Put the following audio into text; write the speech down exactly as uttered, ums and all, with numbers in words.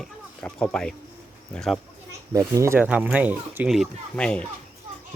กลับเข้าไป นะครับ แบบนี้จะทำให้จิ้งหรีดไม่